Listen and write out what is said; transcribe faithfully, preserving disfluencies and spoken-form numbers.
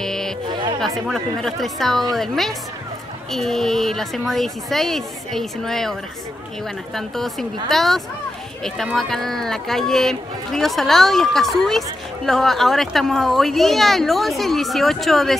Eh, lo hacemos los primeros tres sábados del mes y lo hacemos de dieciséis a diecinueve horas. Y bueno, están todos invitados. Estamos acá en la calle Río Salado y Ascasubi. Los, ahora estamos hoy día, el once, el dieciocho de